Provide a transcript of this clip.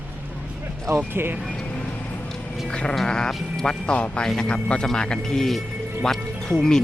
โอเค ครับ วัดต่อไปนะครับ ก็จะมากันที่วัดภูมิน